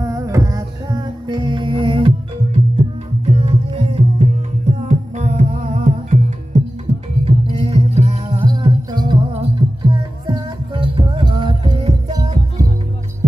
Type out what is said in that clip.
Latate.